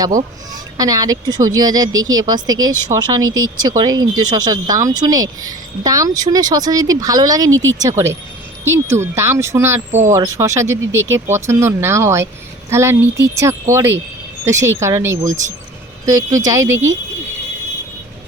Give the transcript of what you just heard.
যাবো, মানে আর একটু সবজি বাজার দেখি। এপাশ থেকে শশা নিতে ইচ্ছে করে, কিন্তু শশার দাম শুনে শশা যদি ভালো লাগে নিতে ইচ্ছা করে, কিন্তু দাম শোনার পর শশা যদি দেখে পছন্দ না হয় তাহলে আর নিতে ইচ্ছা করে? তো সেই কারণেই বলছি। তো একটু যাই দেখি।